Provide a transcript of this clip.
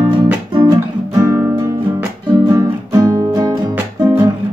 (no speech)